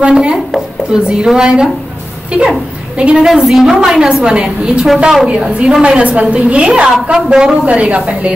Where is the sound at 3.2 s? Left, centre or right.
Centre.